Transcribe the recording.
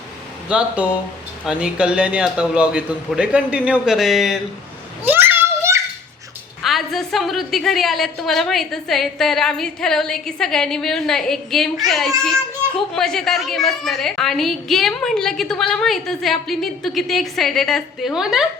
जातो आणि कल्याणी आता व्लॉग इथून पुढे कंटिन्यू करेल. आज समृद्धी घरी आल्यात, तुम्हाला माहीतच आहे. तर आम्ही ठरवलंय की सगळ्यांनी मिळून ना एक गेम खेळायची. खूप मजेदार गेम असणार आहे. आणि गेम म्हणलं की तुम्हाला माहीतच आहे आपली नित्तू किती एक्सायटेड असते, हो ना?